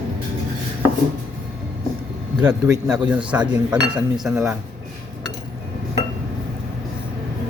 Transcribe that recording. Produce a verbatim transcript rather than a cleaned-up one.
Graduate na ako dyan sa saging, paminsan-minsan na lang.